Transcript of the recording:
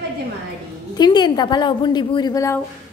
ತಿಂಡಿ ಎಂತ? ಪಲಾವ್, ಪುಂಡಿ, ಪೂರಿ, ಪಲಾವ್.